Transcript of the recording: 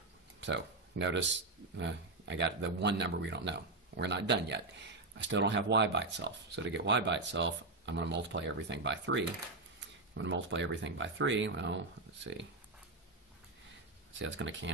So notice I got the one number we don't know. We're not done yet. I still don't have y by itself. So to get y by itself, I'm going to multiply everything by 3. I'm going to multiply everything by 3. Well, let's see. See, that's going to cancel.